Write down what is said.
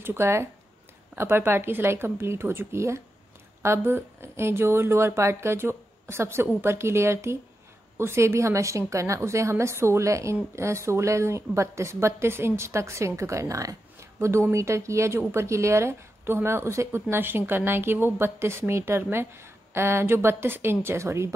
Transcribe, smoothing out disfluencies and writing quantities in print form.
चुका है, upper part की सिलाई कंप्लीट हो चुकी है। अब जो लोअर पार्ट का जो सबसे ऊपर की लेयर थी उसे भी हमें श्रिंक करना है। उसे हमें 16 इंच, 16 32 इंच तक श्रिंक करना है। वो 2 मीटर की है जो ऊपर की लेयर है, तो हमें उसे उतना श्रिंक करना है कि वो 32 मीटर में जो 32 इंच है, सॉरी।